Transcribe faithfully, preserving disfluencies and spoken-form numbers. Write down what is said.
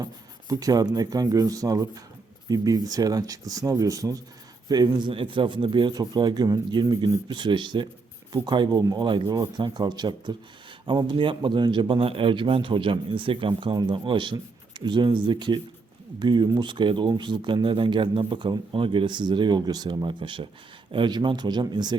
Bu kağıdın ekran görüntüsünü alıp bir bilgisayardan çıktısını alıyorsunuz ve evinizin etrafında bir yere toprağa gömün. yirmi günlük bir süreçte bu kaybolma olayları ortadan kalkacaktır. Ama bunu yapmadan önce bana Ercüment Hocam Instagram kanalından ulaşın. Üzerinizdeki büyü, muska ya da olumsuzlukların nereden geldiğine bakalım. Ona göre sizlere yol gösterelim arkadaşlar. Ercüment Hocam Instagram.